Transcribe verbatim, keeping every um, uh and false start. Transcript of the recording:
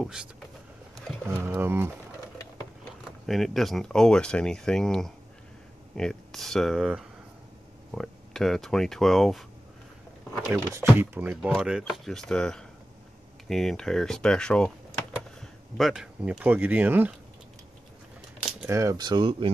Um, and it doesn't owe us anything. It's, uh, what, uh, twenty twelve. It was cheap when we bought it, just a Canadian Tire special. But when you plug it in, absolutely